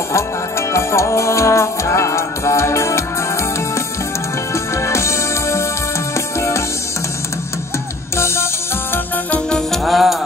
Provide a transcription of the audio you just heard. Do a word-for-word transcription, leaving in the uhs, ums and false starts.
ห้องกับน้องนางไกล